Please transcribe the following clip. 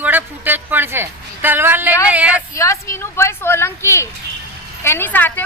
જોડે ફૂટેજ પણ છે, તલવાર લઈને. યશ વિનુભાઈ સોલંકી એની સાથે.